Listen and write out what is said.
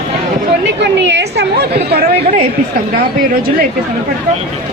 కొన్ని కొన్ని వేస్తాము, ఇప్పుడు కొరవై కూడా వేపిస్తాం, రాబోయే రోజుల్లో వేపిస్తాము. పట్టుకో.